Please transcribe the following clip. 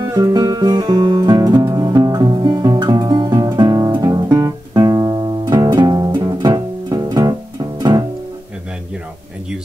And then, you know, and use